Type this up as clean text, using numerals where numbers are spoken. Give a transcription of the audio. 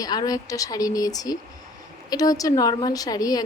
আরও একটা শাড়ি নিয়েছি। এটা হচ্ছে নর্মাল শাড়ি।